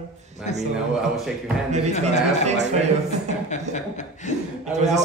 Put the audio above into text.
I mean, I will shake your hand. Maybe it means good things for you. I mean,